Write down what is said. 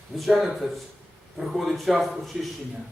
Звичайно, це приходить час очищення.